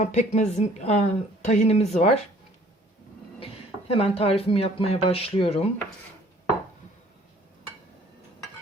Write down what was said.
Pekmezim, tahinimiz var. Hemen tarifimi yapmaya başlıyorum.